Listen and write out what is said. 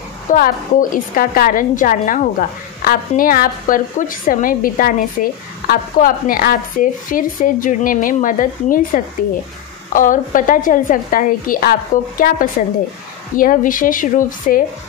तो आपको इसका कारण जानना होगा। अपने आप पर कुछ समय बिताने से आपको अपने आप से फिर से जुड़ने में मदद मिल सकती है और पता चल सकता है कि आपको क्या पसंद है। यह विशेष रूप से।